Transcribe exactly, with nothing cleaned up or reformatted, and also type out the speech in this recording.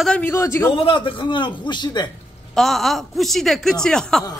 사장님 이거 지금 요보다 더 큰 거는 구시대. 아, 아, 구시대, 그치요? 어, 어.